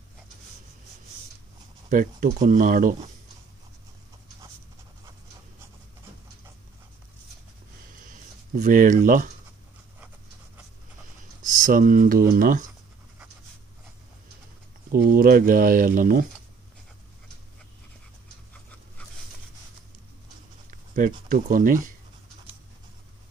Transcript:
పెట్టుకున్నాడు. వేళ్ళ సందున ఊరగాయలను పెట్టుకొని.